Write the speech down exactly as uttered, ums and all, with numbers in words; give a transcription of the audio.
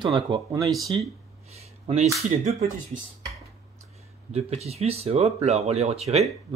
On a quoi? On a ici, on a ici les deux petits Suisses. Deux petits Suisses, hop là, on va les retirer.